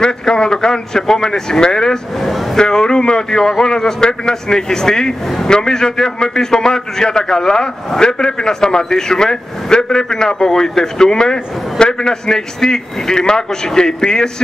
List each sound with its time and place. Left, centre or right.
0.0 s a man's voice: left
2.1 s speech: centre
2.5 s a man's voice: left